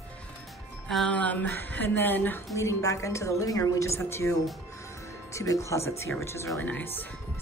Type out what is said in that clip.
And then leading back into the living room, we just have two big closets here, which is really nice.